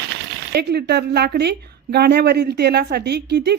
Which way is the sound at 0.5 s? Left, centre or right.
Right.